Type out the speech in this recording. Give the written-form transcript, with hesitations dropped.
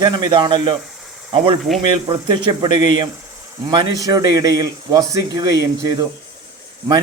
ഇതാണല്ലോ, അവൾ ഭൂമിയിൽ പ്രത്യക്ഷപ്പെടുകയും മനുഷ്യരുടെ ഇടയിൽ വസിക്കുകയും ചെയ്തു.